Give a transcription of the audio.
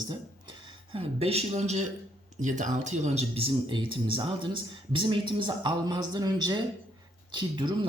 5 yıl önce ya da 6 yıl önce bizim eğitimimizi aldınız. Bizim eğitimimizi almazdan önce ki durumla